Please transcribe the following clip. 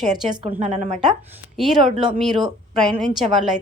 Share చేసుకుంటున్నాను అనమాట. ఈ రోడ్లో మీరు ప్రయాణించే వాళ్ళు.